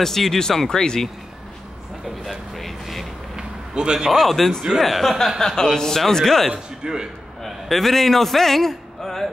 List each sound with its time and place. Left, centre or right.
0.0 s a man's voice: centre
2.2 s a sound: centre
3.3 s a sound: right
4.1 s a man's voice: centre
6.5 s a man's voice: centre
7.4 s a man's voice: centre